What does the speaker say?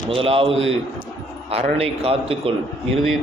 முதலாவது அரணை காத்துக்கொள். இருதய.